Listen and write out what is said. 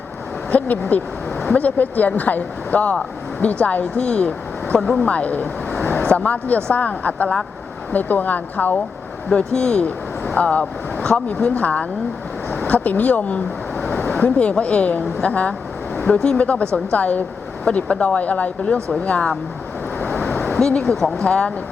เพชรดิบๆไม่ใช่เพชรเจียนไหนก็ดีใจที่คนรุ่นใหม่ สามารถที่จะสร้างอัตลักษณ์ในตัวงานเขาโดยที่ เขามีพื้นฐานคตินิยม พื้นเพเขาเองนะคะโดยที่ไม่ต้องไปสนใจประดิษฐ์ประดอยอะไรเป็นเรื่องสวยงาม นี่คือของแท้